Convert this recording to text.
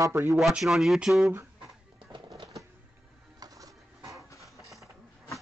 Are you watching on YouTube?